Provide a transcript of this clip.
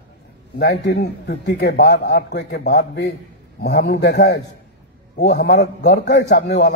1950 के बाद, अर्थक्वेक के बाद भी हम लोग देखा है, वो हमारा घर का ही सामने वाला।